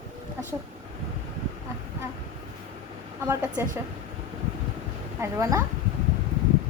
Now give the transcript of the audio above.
আসো, আমার কাছে আসো। আসবা না?